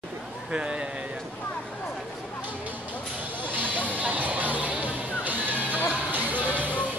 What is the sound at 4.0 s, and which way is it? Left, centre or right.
Music, right.